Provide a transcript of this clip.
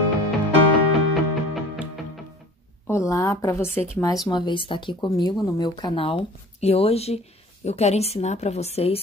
Olá para você que mais uma vez está aqui comigo no meu canal e hoje eu quero ensinar para vocês.